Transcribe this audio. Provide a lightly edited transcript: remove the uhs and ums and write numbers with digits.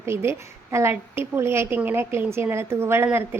അപ്പോൾ ഇത് നല്ല അടിപൊളിയായിട്ട് ഇങ്ങനെ ക്ലീൻ ചെയ്യുന്ന നല്ല തൂവെള്ള നിറത്തിൽ.